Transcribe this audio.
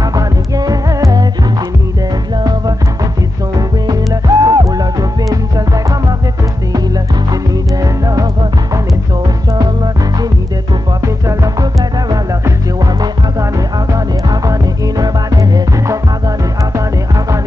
Agony, yeah. She needed love, that is so real. So pull her to pinches like a magnet to steel. She needed love, and it's so strong. She needed to pop pinch love to guide her along. She want me agony, agony, agony in her body. Some agony, agony, agony.